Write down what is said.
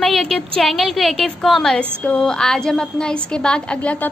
My YouTube channel Creative Commerce. तो आज हम अपना इसके बाद अगला।